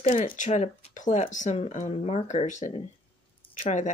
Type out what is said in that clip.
I'm going to try to pull out some markers and try that.